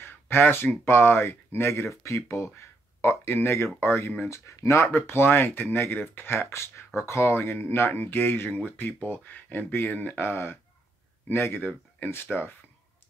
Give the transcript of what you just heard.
Passing by negative people in negative arguments, not replying to negative text or calling and not engaging with people and being negative and stuff.